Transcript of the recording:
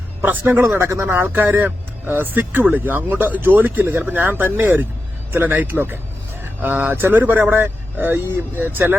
പ്രശ്നങ്ങൾ നടക്കുന്ന ആൾക്കാര് സിക്ക് വിളിക്കും, അങ്ങോട്ട് ജോലിക്കില്ല. ചിലപ്പോൾ ഞാൻ തന്നെയായിരിക്കും ചില നൈറ്റിലൊക്കെ. ചിലർ പറയും അവിടെ ഈ ചില